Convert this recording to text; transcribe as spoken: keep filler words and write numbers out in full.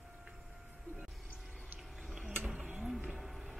Ayan.